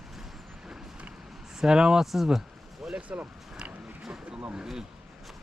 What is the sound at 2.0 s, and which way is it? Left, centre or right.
Speech, centre.